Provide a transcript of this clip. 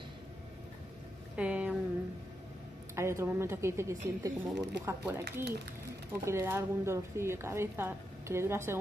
Hay otros momentos que dice que siente como burbujas por aquí o que le da algún dolorcillo de cabeza que le dura.